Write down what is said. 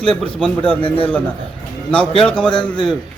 ಇಬ್ಬರು ಬಂದ್ಬಿಟ್ಟವ್ರು ನಿನ್ನೆ ಎಲ್ಲ. ನಾವು ಕೇಳ್ಕೊಂಬೋದೇನಂದ್ರೆ.